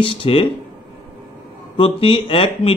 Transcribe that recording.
পৃষ্ঠে প্রতি 1